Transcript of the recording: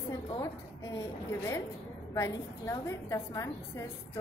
Diesen Ort gewählt, weil ich glaube, dass man selbst.